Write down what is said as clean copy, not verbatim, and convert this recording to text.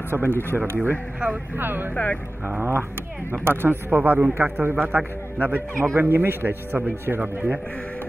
Co będziecie robiły? Hały. Tak. O, no patrząc po warunkach, to chyba tak nawet mogłem nie myśleć, co będziecie robić, nie?